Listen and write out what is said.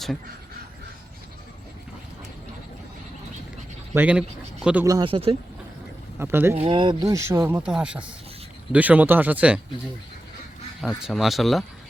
ভাই, এখানে কতগুলো হাঁস আছে আপনাদের? 200-র মতো হাঁস আছে। 200-র মতো হাঁস আছে? জি। আচ্ছা, মাশাল্লাহ।